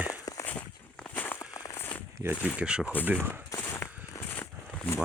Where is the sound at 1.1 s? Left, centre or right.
Left.